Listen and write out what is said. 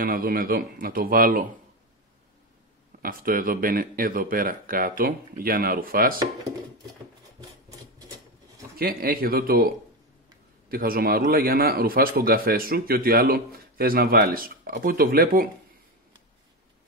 Να δούμε εδώ, να το βάλω. Αυτό εδώ μπαίνει εδώ πέρα κάτω για να ρουφάς. Και έχει εδώ τη χαζομαρούλα για να ρουφάς τον καφέ σου και ό,τι άλλο θες να βάλεις. Από ό,τι το βλέπω,